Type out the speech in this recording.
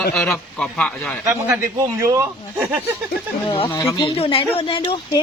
เออ รับกรอบพระ ใช่ แต่มันกันที่คุ้มอยู่ เออ ไหนครับ คุ้มอยู่ไหนดูไหนดู